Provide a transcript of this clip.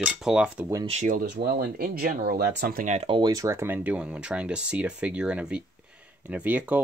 Just pull off the windshield as well, and in general, that's something I'd always recommend doing when trying to seat a figure in a vehicle.